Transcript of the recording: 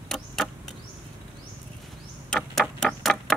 (no speech)